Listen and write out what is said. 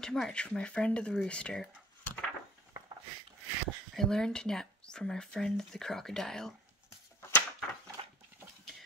To march from my friend the rooster. I learned to nap from my friend the crocodile.